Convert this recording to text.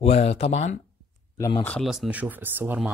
وطبعا لما نخلص نشوف الصور مع.